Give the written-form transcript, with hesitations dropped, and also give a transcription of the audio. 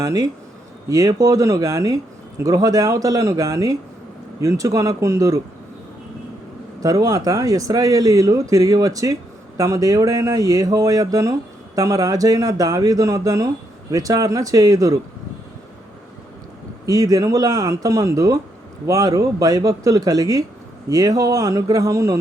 గాని, ఏఫోదును గాని, గృహదేవతలను గాని యుంచుకొనకుందురు. తరువాత ఇశ్రాయేలీయులు తిరిగి వచ్చి తమ దేవుడైన యెహోవా యొద్దను తమ రాజైన దావీదునొద్దను విచారణ చేయుదురు. ఈ దినముల అంతమందు వారు భయభక్తులు కలిగి యెహోవా అనుగ్రహము.